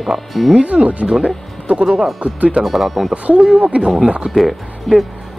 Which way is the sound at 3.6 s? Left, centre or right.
Right.